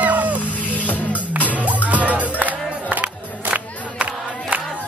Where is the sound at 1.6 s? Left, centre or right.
Right.